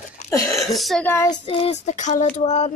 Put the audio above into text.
So guys, this is the coloured one.